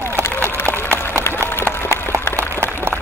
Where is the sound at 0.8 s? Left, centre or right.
Left.